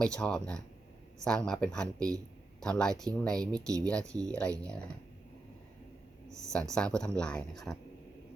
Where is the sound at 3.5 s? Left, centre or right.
Centre.